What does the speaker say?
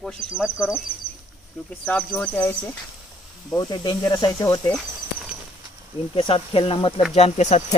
कोशिश मत करो, क्योंकि सांप जो होते हैं ऐसे बहुत ही डेंजरस ऐसे होते हैं। इनके साथ खेलना मतलब जान के साथ खेलना।